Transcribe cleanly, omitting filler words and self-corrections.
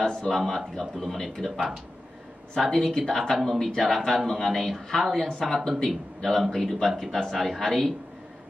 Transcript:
Selama 30 menit ke depan. Saat ini kita akan membicarakan mengenai hal yang sangat penting dalam kehidupan kita sehari-hari.